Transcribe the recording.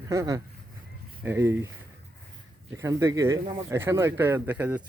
হ্যাঁ, এই এখান থেকে এখানেও একটা দেখা যাচ্ছে।